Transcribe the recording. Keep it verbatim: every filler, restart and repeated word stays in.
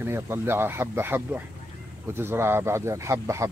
هي تطلعها حبة حبة وتزرعها بعدين حبة حبة.